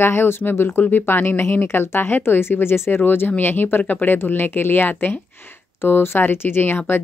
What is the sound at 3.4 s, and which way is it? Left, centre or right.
Speech, left.